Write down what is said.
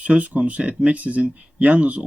Söz konusu etmeksizin yalnız.